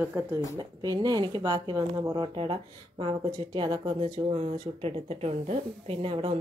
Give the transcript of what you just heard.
വെക്കത്തുമില്ല. പിന്നെ എനിക്ക് ബാക്കി വന്ന പൊറോട്ടയുടെ മാവൊക്കെ ചുറ്റി അതൊക്കെ ഒന്ന് ചുട്ടെടുത്തിട്ടുണ്ട്. പിന്നെ അവിടെ.